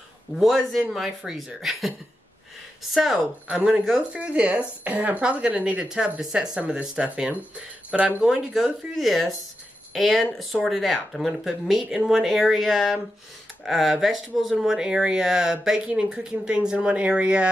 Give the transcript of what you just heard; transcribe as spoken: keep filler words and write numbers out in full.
was in my freezer. So I'm gonna go through this, and I'm probably gonna need a tub to set some of this stuff in, but I'm going to go through this and sort it out. I'm gonna put meat in one area, uh, vegetables in one area, baking and cooking things in one area.